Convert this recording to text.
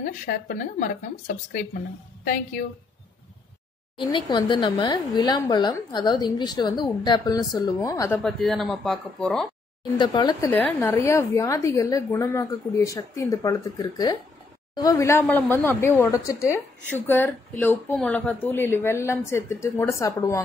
Share பண்ணுங்க, மறக்காம subscribe பண்ணுங்க. Thank you. இன்னைக்கு வந்து நம்ம விளாம்பழம், அதாவது இங்கிலீஷில் வந்து உட் ஆப்பிள்னு சொல்லுவோம், அதை பற்றி தான் நம்ம பார்க்க போகிறோம். இந்த பழத்தில் நிறையா வியாதிகளை குணமாக்கக்கூடிய சக்தி இந்த பழத்துக்கு இருக்குது. பொதுவாக விளாம்பழம் வந்து அப்படியே உடச்சிட்டு சுகர் இல்லை உப்பு மிளகாத்தூள் இல்லை வெல்லம் சேர்த்துட்டு கூட சாப்பிடுவாங்க.